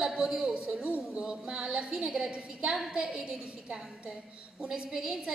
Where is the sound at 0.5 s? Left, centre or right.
Right.